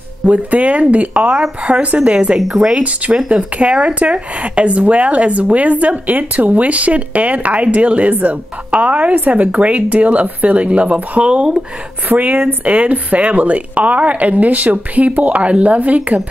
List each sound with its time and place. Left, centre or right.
0.2 s speech: right
2.3 s speech: centre
3.3 s speech: right
12.1 s speech: right